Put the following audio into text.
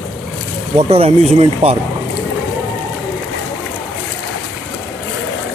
Water amusement park.